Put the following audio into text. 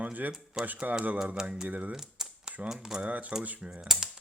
Önce hep başka arızalardan gelirdi. Şu an bayağı çalışmıyor yani.